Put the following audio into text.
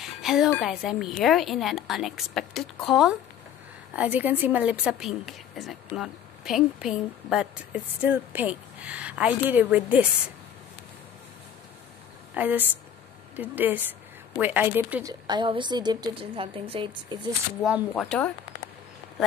Hello guys, I'm here in an unexpected call. As you can see, my lips are pink. It's like not pink pink, but it's still pink. I did it with this. I just did this. Wait, I dipped it. I obviously dipped it in something, so it's just warm water.